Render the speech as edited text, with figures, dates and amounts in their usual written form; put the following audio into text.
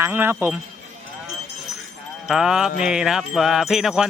งนะครับผม ครับนี่นะครับพี่นคร